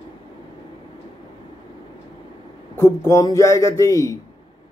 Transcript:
খুব কম জায়গাতেই।